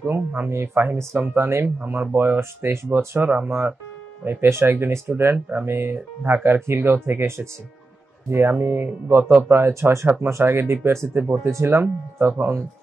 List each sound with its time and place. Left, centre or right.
0.5 s speech: right
1.8 s speech: right
5.0 s speech: right